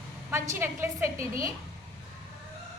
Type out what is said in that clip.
మంచి necklace set ఇది.